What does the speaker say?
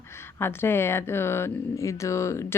ಆದರೆ ಅದು ಇದು.